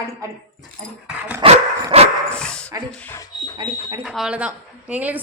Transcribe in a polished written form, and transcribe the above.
அடி அடி அடி அடி அடி அடி. அவ்வளோதான் எங்களுக்கு.